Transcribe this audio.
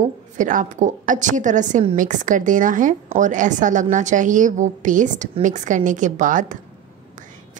फिर आपको अच्छी तरह से मिक्स कर देना है और ऐसा लगना चाहिए वो पेस्ट मिक्स करने के बाद।